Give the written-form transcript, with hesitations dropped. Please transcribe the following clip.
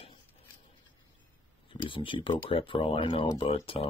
Could be some cheapo crap for all I know, but